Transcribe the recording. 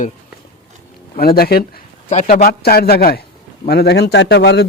মানে দেখেন চারটা বার চার জায়গায়, মানে দেখেন চারটা বারের।